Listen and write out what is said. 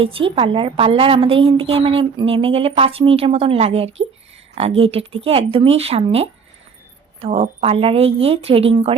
Parlour আমাদের এখান থেকে মানে নেমে গেলে 5 মিনিটের মতন লাগে আর কি, গেটের থেকে একদমই সামনে। তো পার্লারে গিয়ে থ্রেডিং করে।